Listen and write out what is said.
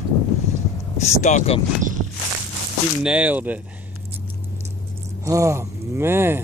Stuck him. He nailed it. Oh man.